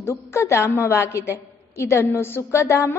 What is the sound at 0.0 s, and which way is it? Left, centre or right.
A woman's voice, left.